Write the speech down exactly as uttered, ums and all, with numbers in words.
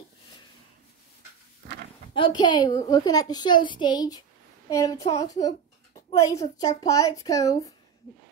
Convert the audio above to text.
Okay, we're looking at the show stage. Animatronics place of Chuck Pirates Cove.